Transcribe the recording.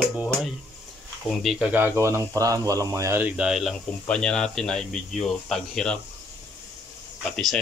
Buhay. Kung di ka gagawa ng paraan, walang mangyari dahil ang kumpanya natin ay medyo taghirap. Pati sa